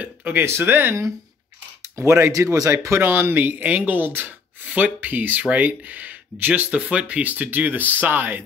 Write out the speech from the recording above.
Okay, so then what I did was I put on the angled foot piece, right? Just the foot piece to do the side.